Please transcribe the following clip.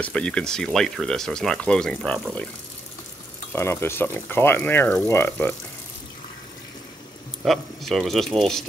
But you can see light through this, so it's not closing properly. I don't know if there's something caught in there or what, but... Oh, so it was just a little